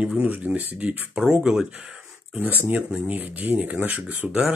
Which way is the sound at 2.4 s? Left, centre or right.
Right.